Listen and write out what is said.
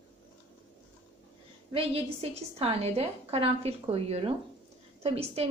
Ve 7-8 tane de karanfil koyuyorum. Tabi.